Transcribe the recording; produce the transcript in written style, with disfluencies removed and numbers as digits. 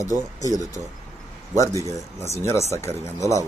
E io ho detto: guardi che la signora sta caricando l'autobus.